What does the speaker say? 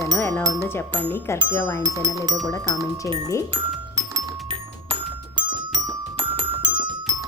ఎలా ఉందో చెప్పండి. కరెక్ట్గా వాయించానో లేదో కూడా కామెంట్ చేయండి.